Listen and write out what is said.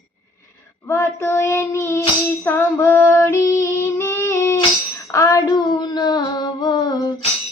વાત એની સાંભળીને આડું નવ.